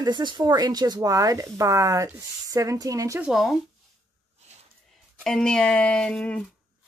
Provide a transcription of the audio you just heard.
This is 4 inches wide by 17 inches long. And then